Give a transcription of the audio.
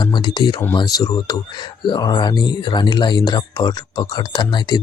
मध्ये ते रोमांस सुरू होतो. राणीला इंद्रा पकडताना इथे.